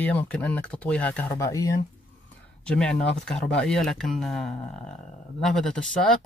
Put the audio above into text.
ممكن أنك تطويها كهربائيا، جميع النوافذ كهربائية، لكن نافذة السائق.